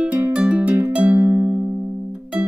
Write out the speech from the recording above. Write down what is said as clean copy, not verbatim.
(no speech)